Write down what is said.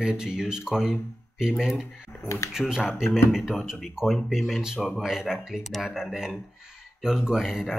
To use CoinPayment. We'll choose our payment method to be coin payment. So go ahead and click that, and then just go ahead.